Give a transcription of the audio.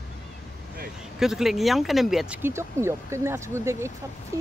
Je kunt ook liggen janken in bed, schiet ook niet op. Je kunt net zo goed denken, ik vat.